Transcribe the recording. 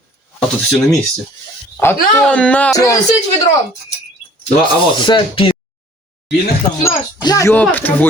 А тут все на місці. А то на Принесіть відро. Давай, а вот. Це пі... Віник там. Сюди. Йоп твою.